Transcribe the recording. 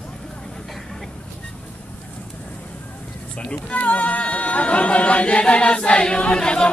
Sanduku.